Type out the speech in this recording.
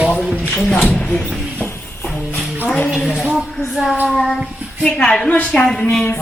Abi gibi bir şey yaptım. Ay çok güzel. Tekrardan hoş geldiniz.